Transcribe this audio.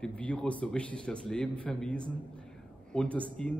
Dem Virus so richtig das Leben vermiesen und es ihnen